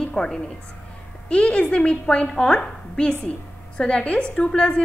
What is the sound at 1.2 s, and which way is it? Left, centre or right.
A woman's voice, left.